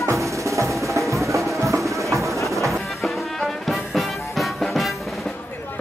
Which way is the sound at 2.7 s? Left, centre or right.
Centre.